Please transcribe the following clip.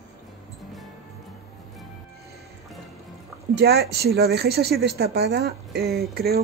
Ya si lo dejáis así destapada, creo